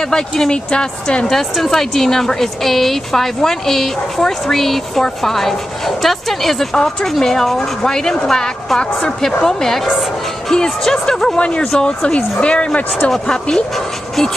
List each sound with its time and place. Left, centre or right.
0.1 s a woman's voice: centre
11.3 s speech: left
11.6 s a woman's voice: centre